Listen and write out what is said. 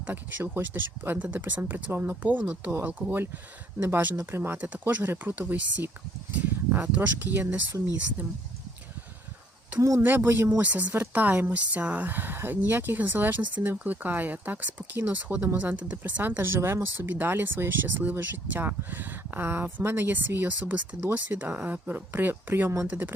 Так, якщо ви хочете, щоб антидепресант працював на повну, то алкоголь не бажано приймати. Також грейпфрутовий сік трошки є несумісним. Тому не боїмося, звертаємося, ніяких залежностей не викликає. Так, спокійно сходимо з антидепресанта, живемо собі далі своє щасливе життя. В мене є свій особистий досвід при прийому антидепресантів.